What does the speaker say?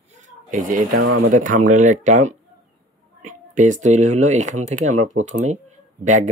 এই যে এটা আমাদের থাম্বনেলের একটা পেজ তৈরি হলো। এখান থেকে আমরা প্রথমেই ব্যাকগ্রাউন্ড।